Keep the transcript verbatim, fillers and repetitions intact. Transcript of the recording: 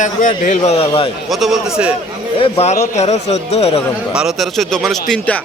একবার ঢেল বাজার ভাই। কত বলতেছে? এই বারো তেরো চোদ্দ এরকম। বারো তেরো চোদ্দ, মানে তিনটা।